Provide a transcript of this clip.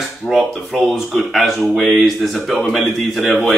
Drop, the flow's good as always. There's a bit of a melody to their voice.